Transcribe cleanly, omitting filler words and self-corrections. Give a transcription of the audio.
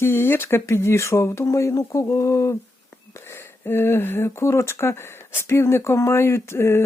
Яєчка підійшов. Думаю, ну курочка з півником мають.